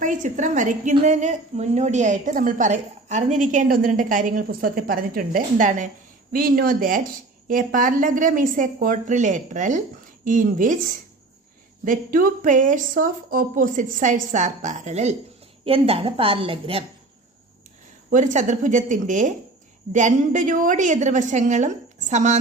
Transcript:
അപ്പോൾ ഈ ചിത്രം വരയ്ക്കുന്നതിന് മുന്നോടിയായിട്ട് നമ്മൾ അറിഞ്ഞിരിക്കേണ്ട ഒന്ന് രണ്ട് കാര്യങ്ങൾ പുസ്തകത്തിൽ പറഞ്ഞിട്ടുണ്ട്. എന്താണ്? We know that a parallelogram is a quadrilateral in which the two pairs of opposite sides are parallel. എന്താണ് പാരലലോഗ്രാം? ഒരു ചതുർഭുജത്തിന്റെ രണ്ട് ജോഡി എതിർവശങ്ങളും.